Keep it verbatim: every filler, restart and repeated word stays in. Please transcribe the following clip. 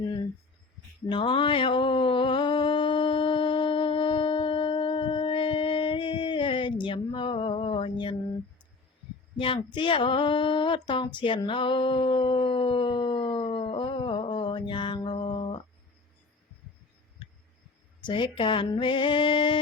Nói ôi nhầm ô nhân nhang chia ô tong xiên ô nhang ô chế càn về.